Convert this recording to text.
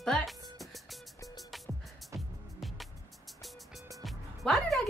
But why did I